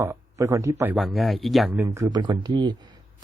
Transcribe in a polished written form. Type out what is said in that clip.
เป็นคนที่ปล่อยวางง่าย อีกอย่างหนึ่งคือเป็นคนที่